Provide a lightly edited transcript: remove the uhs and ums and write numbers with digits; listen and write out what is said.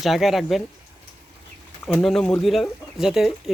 জায়গায় রাখবেন, অন্যান্য মুরগিরা যাতে।